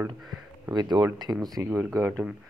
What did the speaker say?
With old things your garden.